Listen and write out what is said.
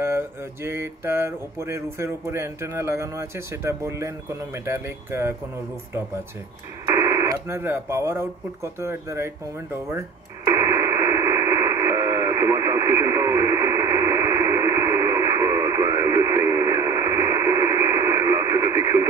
যেটার ওপরে, রুফের ওপরে অ্যান্টেনা লাগানো আছে, সেটা বললেন কোনো মেটালিক কোনো রুফটপ আছে। আপনার পাওয়ার আউটপুট কত at the right moment? Over. তোমার ট্রান্সমিশনটাও এরকম লাস্টটা ঠিক শুনতে।